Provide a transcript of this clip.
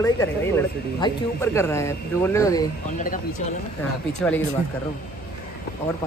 नहीं करेगा ये लड़का भाई, क्यों ऊपर कर रहा है? बोलने तो दे। और लड़का पीछे वाला ना। हाँ पीछे वाले की तो बात कर रहा हूँ। और।